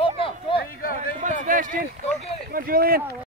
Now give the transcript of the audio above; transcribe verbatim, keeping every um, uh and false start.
There you go. There you Come on, go. Sebastian. Go get it. Come on, Julian.